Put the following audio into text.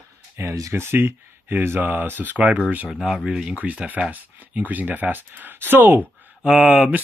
And as you can see, his subscribers are not really increasing that fast. So, Mr.